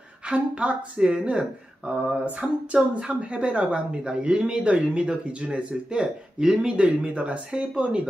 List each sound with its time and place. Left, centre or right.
0.3 s speech: right